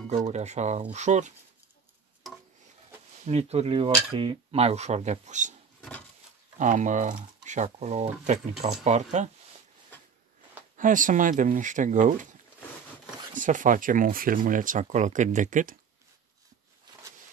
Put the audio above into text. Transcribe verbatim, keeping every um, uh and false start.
Găuri așa ușor, niturile va fi mai ușor de pus. Am uh, și acolo o tehnică aparte. Hai să mai dăm niște găuri, să facem un filmuleț acolo cât de cât.